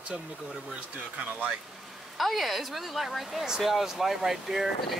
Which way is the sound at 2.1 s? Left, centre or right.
Centre.